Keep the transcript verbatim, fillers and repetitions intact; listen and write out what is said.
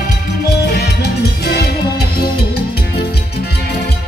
No,